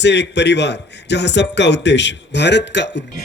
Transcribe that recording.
से एक परिवार, जहां सबका उद्देश्य भारत का।